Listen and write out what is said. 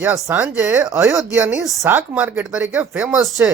જ્યાં સાંજે અયોધ્યાની શાક માર્કેટ તરીકે ફેમસ છે.